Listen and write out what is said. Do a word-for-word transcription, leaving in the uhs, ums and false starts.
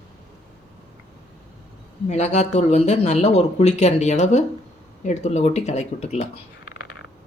மிளகாத்தூள் வந்து நல்லா ஒரு குழிக்கரண்டி அளவு எடுத்துள்ள கொட்டி கலக்கி விட்டுக்கலாம்.